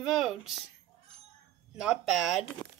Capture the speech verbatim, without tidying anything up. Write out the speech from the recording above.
Votes. Not bad.